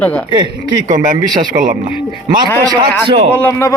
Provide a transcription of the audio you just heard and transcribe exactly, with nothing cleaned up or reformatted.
টাকা। এ কি করবে, আমি বিশ্বাস করলাম না। মাত্র হ্যাঁ ভাই, সাতশো। আজকে বললাম না।